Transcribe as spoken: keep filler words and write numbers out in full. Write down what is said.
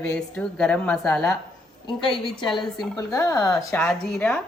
Waste, garam masala, ఇంకా ఇవి చాలా సింపుల్గా షాజీరా.